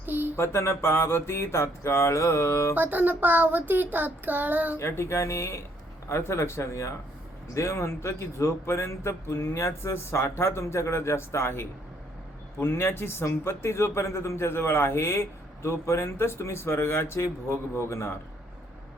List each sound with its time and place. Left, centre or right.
0.0 s a sound: right
0.3 s a man's voice: left
2.7 s child singing: right
4.8 s a man's voice: left